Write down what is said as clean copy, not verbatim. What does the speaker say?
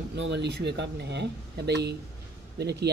Normal ඉෂුව එකක් නැහැ. හැබැයි වෙන.